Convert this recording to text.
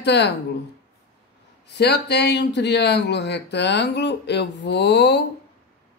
Retângulo. Se eu tenho um triângulo retângulo, eu vou